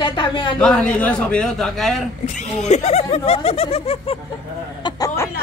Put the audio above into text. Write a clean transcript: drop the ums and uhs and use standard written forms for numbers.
No has salido esos videos, te va a caer.